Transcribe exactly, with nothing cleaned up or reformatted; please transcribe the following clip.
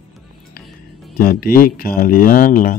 Jadi kalian